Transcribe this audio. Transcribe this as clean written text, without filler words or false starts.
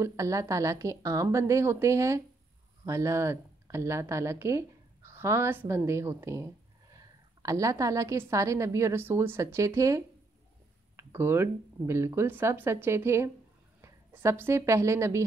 अल्लाह ताला के आम बंदे होते हैं? गलत, अल्लाह ताला के ख़ास बंदे होते हैं। अल्लाह ताला के सारे नबी और रसूल सच्चे थे? गुड, बिल्कुल सब सच्चे थे। सबसे पहले नबी।